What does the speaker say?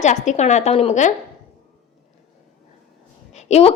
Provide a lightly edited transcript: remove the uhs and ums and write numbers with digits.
ಜಾಸ್ತಿ ಕಾಣತ್ತಾವ ನಿಮ್ಗೆ ಇವು.